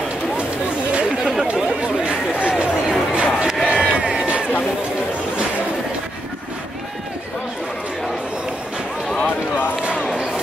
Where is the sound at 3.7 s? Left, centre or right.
Right.